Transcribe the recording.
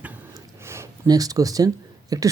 next question, একটি